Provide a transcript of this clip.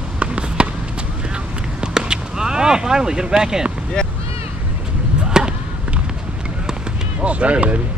Oh, finally, hit a backhand. Yeah. Oh, sorry, baby.